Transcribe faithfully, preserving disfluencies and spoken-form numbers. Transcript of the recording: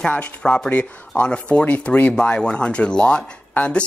Detached property on a forty-three by one hundred lot, and this